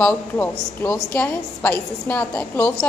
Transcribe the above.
About cloves. Cloves क्या है? Spices में आता है। Cloves.